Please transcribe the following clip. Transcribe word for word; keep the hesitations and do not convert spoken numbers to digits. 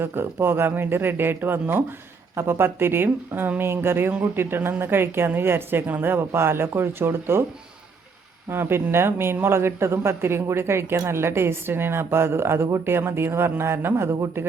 പോകാൻ വേണ്ടി റെഡിയായിട്ട് വന്നു. അപ്പോൾ പത്തിരിയും മീൻകറിയും കൂട്ടിയിട്ടാണ് ഇന്ന് കഴിക്കാമെന്ന് വിചാരിച്ചേക്കണത്. അപ്പോൾ പാലൊക്കെ ഒഴിച്ചു കൊടുത്തു. പിന്നെ മീൻ മുളകിട്ടതും പത്തിരിയും കൂടി കഴിക്കാൻ നല്ല ടേസ്റ്റ് തന്നെയാണ്. അപ്പോൾ അത് അത് കൂട്ടിയാൽ മതി എന്ന് പറഞ്ഞ കാരണം അത് കൂട്ടി.